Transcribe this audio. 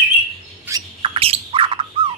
(no speech)